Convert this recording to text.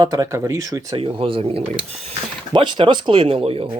Яка вирішується його заміною. Бачите, розклинило його.